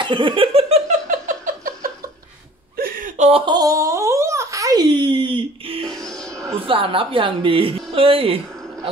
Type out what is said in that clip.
โอ้โห อุตส่าห์นับอย่างดีเฮ้ย